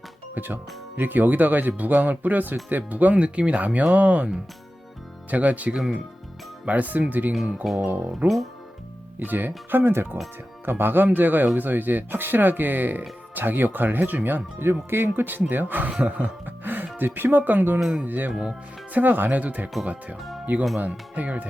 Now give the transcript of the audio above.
그렇죠? 이렇게 여기다가 이제 무광을 뿌렸을 때 무광 느낌이 나면 제가 지금 말씀드린 거로 이제 하면 될 것 같아요. 그러니까 마감재가 여기서 이제 확실하게 자기 역할을 해주면 이제 뭐 게임 끝인데요. 이제 피막 강도는 이제 뭐 생각 안 해도 될 것 같아요. 이것만 해결되면.